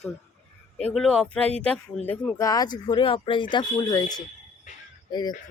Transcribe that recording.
এগুলো অপরাজিতা ফুল, দেখুন গাছ ভরে অপরাজিতা ফুল হয়েছে। এই দেখুন।